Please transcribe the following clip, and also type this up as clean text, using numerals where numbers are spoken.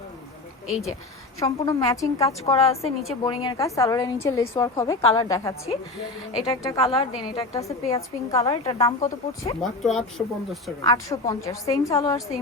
এই যে সম্পূর্ণ ম্যাচিং কাজ করা আছে, নিচে বোরিং এর কাজ, সালোয়ারের নিচে লেস ওয়ার্ক হবে। কালার দেখাচ্ছি, এটা একটা কালার, দেন এটা একটা আছে পেঁয়াজ পিঙ্ক কালার। এটার দাম কত পড়ছে? মাত্র 850 টাকা। 850, সেম সালোয়ার, সেম।